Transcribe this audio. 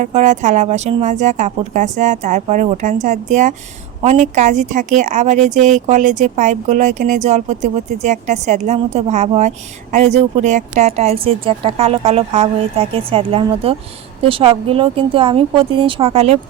করা, থালা বাসন মাজা, কাপড় কাচা, তারপরে উঠান ঝাড় দেওয়া, অনেক কাজই থাকে। আবার এই যে এই কলে যে পাইপগুলো, এখানে জল পড়তে পড়তে যে একটা স্যাদলার মতো ভাব হয়, আর ওই যে উপরে একটা টাইলসের যে একটা কালো কালো ভাব হয়ে থাকে স্যাদলার মতো, তো সবগুলো কিন্তু আমি প্রতিদিন সকালে।